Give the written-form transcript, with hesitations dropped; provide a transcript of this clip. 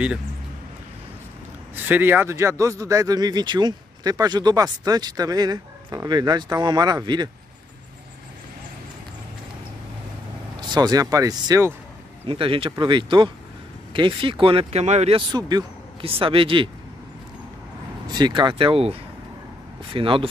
Feriado dia 12/10/2021. O tempo ajudou bastante também, né? Falar a verdade, tá uma maravilha. O solzinho apareceu, muita gente aproveitou. Quem ficou, né? Porque a maioria subiu. Quis saber de ficar até o final do